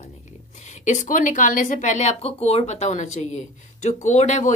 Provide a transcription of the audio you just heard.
के लिए। इसको निकालने से पहले आपको कोड पता होना चाहिए। जो कोड है वो।